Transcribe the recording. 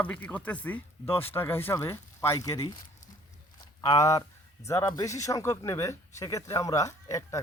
বিক্রি করতেছি 10 টাকা হিসাবে পাইকারি, আর যারা বেশি সংখ্যক নেবে সেক্ষেত্রে আমরা 1 টাকা।